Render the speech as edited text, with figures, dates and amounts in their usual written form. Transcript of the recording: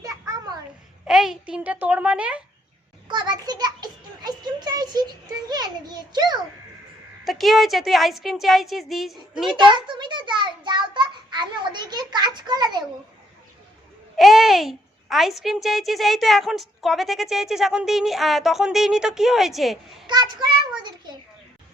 আমার। এই তিনটে তোর মানে? কবার থেকে ice cream ice cream চাইছি, তুমি কি এনে দিয়েছো? তো কি হয়েছে? তুই আইসক্রিম চাইছিস, দিস নি তো। তুমি তো যাও, যাও তো, আমি ওদেরকে কাজ করা দেবো। এই আইসক্রিম চেয়েছিস, এই তো এখন কবে থেকে চেয়েছিস, এখন দিইনি, তখন দিইনি তো কি হয়েছে? কাজ করাবো ওদেরকে।